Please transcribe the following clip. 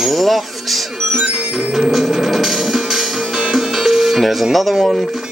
left. And there's another one.